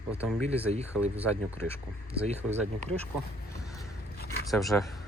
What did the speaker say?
В автомобілі заїхали в задню кришку. Заїхали в задню кришку. Це вже.